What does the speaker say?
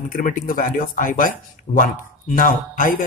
Incrementing the value of I by 1. Now I